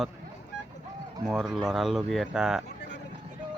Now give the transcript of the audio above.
মোৰ ল'ৰাৰ লগে এটা।